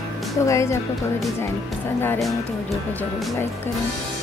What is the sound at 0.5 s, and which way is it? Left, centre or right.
Speech, centre.